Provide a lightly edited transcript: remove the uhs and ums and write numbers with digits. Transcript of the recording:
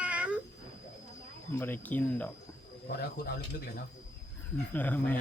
บ่ได้กินดอก พอแล้วขุดเอาลึกๆเลยเนาะ เออแม่